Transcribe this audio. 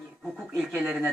Hukuk ilkelerine.